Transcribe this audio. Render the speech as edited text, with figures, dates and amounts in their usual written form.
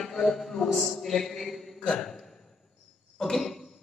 Flows electric current. Okay.